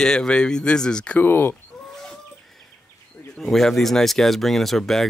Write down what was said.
Yeah, baby, this is cool. We have these nice guys bringing us our bags.